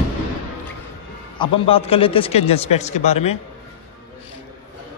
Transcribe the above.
अब हम बात कर लेते हैं इसके इंजन स्पेक्स के बारे में।